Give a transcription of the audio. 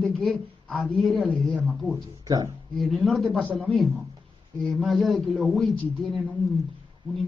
Que adhiere a la idea mapuche. Claro. En el norte pasa lo mismo. Más allá de que los wichi tienen un